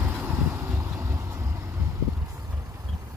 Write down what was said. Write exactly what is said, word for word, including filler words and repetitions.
(no speech)